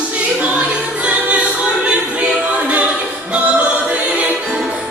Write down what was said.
Живає, мене горне пригорає, молоденьку.